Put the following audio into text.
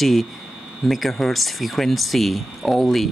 MHz frequency only.